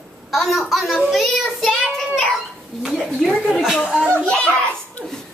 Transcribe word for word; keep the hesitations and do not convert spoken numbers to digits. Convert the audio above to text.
On the on the field Saturday. Yeah, you're gonna go out. Yes.